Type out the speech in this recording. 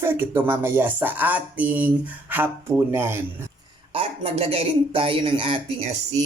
Ito mamaya sa ating hapunan. At maglagay rin tayo ng ating asin.